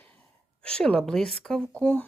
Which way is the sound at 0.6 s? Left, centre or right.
Centre.